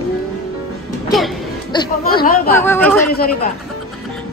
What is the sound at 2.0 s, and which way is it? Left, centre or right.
Speech, left.